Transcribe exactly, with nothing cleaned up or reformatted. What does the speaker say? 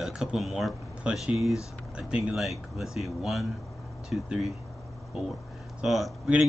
A couple more plushies. I think like, let's see, one, two, three, four. So we're gonna.